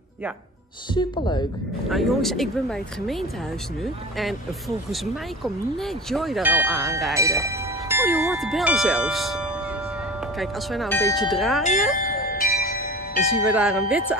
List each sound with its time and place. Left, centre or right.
0.9 s speech: centre
1.9 s speech: centre
5.4 s speech: centre
12.3 s bell: left
13.2 s speech: centre